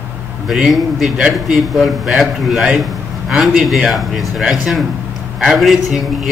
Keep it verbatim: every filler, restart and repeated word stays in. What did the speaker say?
Bring the dead people back to life on the day of resurrection. Everything.